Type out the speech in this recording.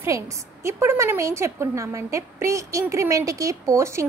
Friends, ఇప్పుడు మనం ఏం చెప్పుకుంటున్నామంటే ప్రీ ఇంక్రిమెంట్కి పోస్ట్.